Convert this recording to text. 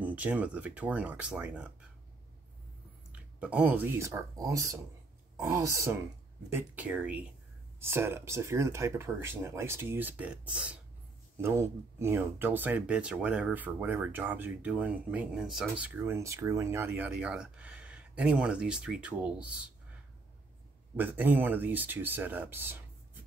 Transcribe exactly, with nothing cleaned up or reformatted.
Gem of the Victorinox lineup. But all of these are awesome, awesome bit carry setups. If you're the type of person that likes to use bits, little, you know, double-sided bits or whatever for whatever jobs you're doing, maintenance, unscrewing, screwing, yada, yada, yada. Any one of these three tools with any one of these two setups.